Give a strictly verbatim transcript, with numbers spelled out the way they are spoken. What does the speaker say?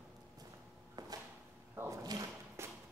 Help me.